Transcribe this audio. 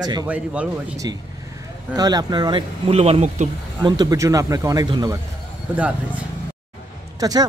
সবাই ভালোবাসি। জি, তাহলে আপনার অনেক মূল্যবান মন্তব্যের জন্য আপনাকে অনেক ধন্যবাদ। খুদা হাফেজ। চাচা।